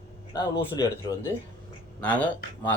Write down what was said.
நாங்கள் லூஸில் எடுத்துகிட்டு வந்து நாங்கள்.